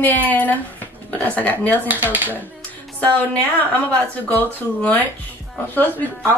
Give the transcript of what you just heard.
Then what else I got? Nails and toes done. So now I'm about to go to lunch. I was